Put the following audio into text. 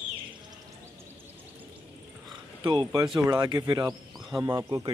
तो ऊपर से उड़ा के फिर हम आपको।